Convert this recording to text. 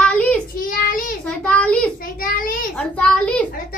46 46 47 47 48।